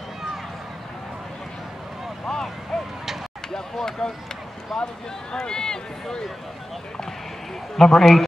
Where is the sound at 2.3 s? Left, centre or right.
Centre.